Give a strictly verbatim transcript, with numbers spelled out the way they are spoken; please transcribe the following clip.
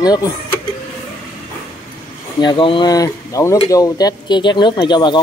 Nước nhà con đổ nước vô test cái két nước này cho bà con.